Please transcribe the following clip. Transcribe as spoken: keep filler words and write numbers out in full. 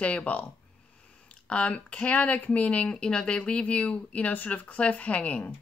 Stable. Um, chaotic meaning, you know, they leave you, you know, sort of cliff hanging.